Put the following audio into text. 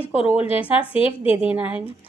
इसको रोल जैसा शेप दे देना है।